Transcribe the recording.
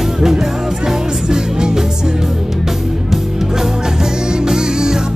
Love's gonna split me in two. Gonna hang me up.